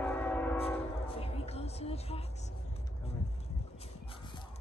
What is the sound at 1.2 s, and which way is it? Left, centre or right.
Music, centre.